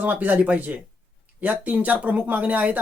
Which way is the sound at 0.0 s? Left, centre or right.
Right.